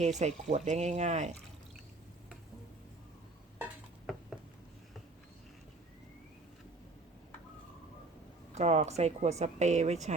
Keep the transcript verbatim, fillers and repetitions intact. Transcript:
ใส่ขวดได้ง่ายๆ กรอกใส่ขวดสเปรย์ไว้ใช้